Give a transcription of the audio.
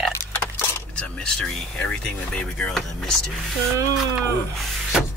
It's a mystery. Everything with baby girl is a mystery. Ooh.